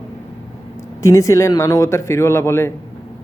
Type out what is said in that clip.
তিনি ছিলেন মানবতার ফেরিওয়ালা বলে।